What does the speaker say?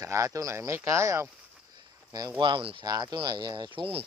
Xạ chỗ này mấy cái không? Ngày hôm qua mình xạ chỗ này xuống mình.